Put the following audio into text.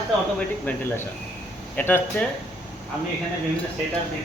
Automatic ventilation, এটা হচ্ছে আমি এখানে বিভিন্ন সেট।